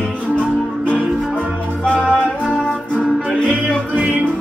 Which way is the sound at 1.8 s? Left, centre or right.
Left.